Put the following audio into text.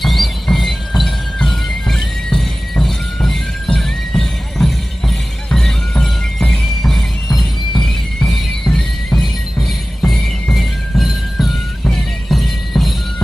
(no speech)